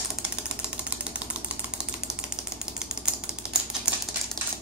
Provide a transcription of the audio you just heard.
(no speech)